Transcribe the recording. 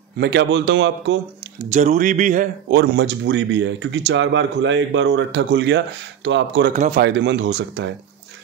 मैं क्या बोलता हूँ आपको, ज़रूरी भी है और मजबूरी भी है, क्योंकि 4 बार खुला है, एक बार और अट्ठा खुल गया तो आपको रखना फ़ायदेमंद हो सकता है।